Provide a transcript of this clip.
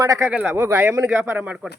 ಮಾಡೋಕ್ಕಾಗಲ್ಲ, ಹೋಗು, ಆ ಅಮ್ಮನಿಗೆ ವ್ಯಾಪಾರ ಮಾಡ್ಕೊಡ್ತಾರೆ.